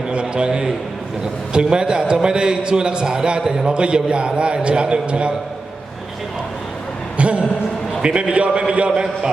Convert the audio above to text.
กำลังใจให้นะครับ ถึงแม้จะอาจจะไม่ได้ช่วยรักษาได้แต่อย่างน้อยก็เยียวยาได้ระยะหนึ่งนะครับ มีไหมมียอดไหมมียอดไหม?